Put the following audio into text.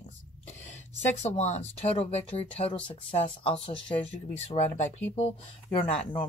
Six of Wands, total victory, total success, also shows you can be surrounded by people you're not normally.